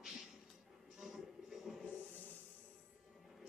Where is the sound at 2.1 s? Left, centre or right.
Left.